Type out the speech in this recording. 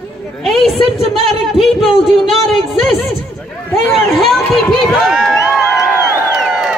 Asymptomatic people do not exist. They are healthy people.